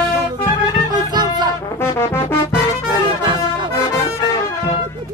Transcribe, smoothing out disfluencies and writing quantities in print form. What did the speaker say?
Uy, causa. ¿Qué pasa, causa?